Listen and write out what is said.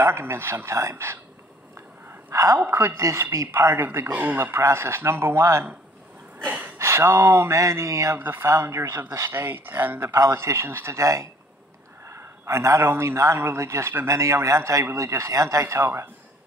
Argument sometimes. How could this be part of the Geulah process? Number one, so many of the founders of the state and the politicians today are not only non-religious, but many are anti-religious, anti-Torah.